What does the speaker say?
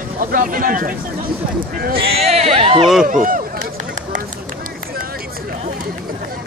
I'll drop the nunchucks. Yeah! Whoa.